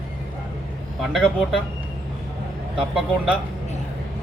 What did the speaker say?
పండగ పూట తప్పకుండా.